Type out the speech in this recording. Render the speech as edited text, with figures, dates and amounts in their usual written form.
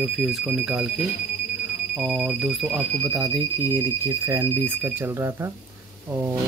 Fuse को निकाल के। और दोस्तों आपको बता दें कि ये देखिए फ़ैन भी इसका चल रहा था और।